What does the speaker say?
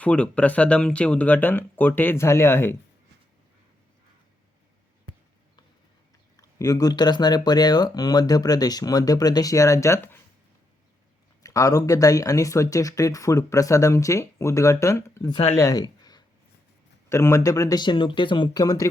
Food प्रसादमचे उद्घाटन कोठे झाले आहे? योग्य उत्तर असणारे पर्याय मध्य प्रदेश. मध्य प्रदेश या राज्यात आरोग्यदायी आणि स्वच्छ स्ट्रीट फूड प्रसादमचे उद्घाटन झाले आहे. तर मध्य प्रदेशचे नुकतेच मुख्यमंत्री.